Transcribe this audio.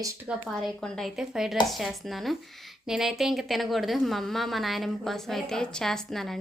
వేస్ట్గా పారేయకుండా అయితే fried rice చేస్తున్నాను. నేనైతే ఇంకా తినకూడదు, మా అమ్మ మా నాయనమ్మ కోసం అయితే చేస్తున్నానండి.